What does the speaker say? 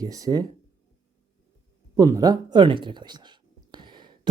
Bunlara örnektir arkadaşlar.